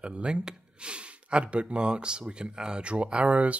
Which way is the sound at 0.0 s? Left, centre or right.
Right.